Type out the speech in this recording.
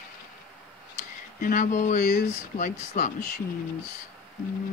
And I've always liked slot machines.